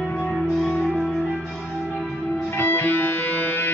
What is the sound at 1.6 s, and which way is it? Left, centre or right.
Church bell, centre.